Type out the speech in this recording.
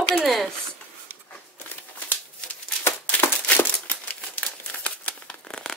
Open this.